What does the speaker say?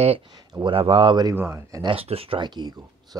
And what I've already run, and that's the Strike Eagle. So.